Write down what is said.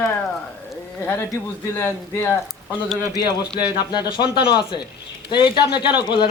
হ্যাঁ ডিভোর্স দিলেন, দিয়ে অন্য জায়গায় বিয়ে বসলেন, আপনার একটা সন্তানও আছে, তো এইটা আপনি কেন করলেন?